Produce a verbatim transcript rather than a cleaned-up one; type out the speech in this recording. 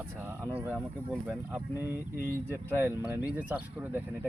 আচ্ছা আনোয়ার ভাই, আমাকে বলবেন আপনি এই যে ট্রায়াল মানে নিজে চাষ করে দেখেন, এটা।